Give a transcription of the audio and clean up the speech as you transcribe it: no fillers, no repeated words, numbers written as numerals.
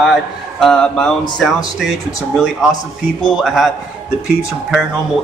My own soundstage with some really awesome people. I had the peeps from Paranormal.